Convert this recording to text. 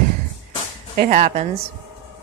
It happens.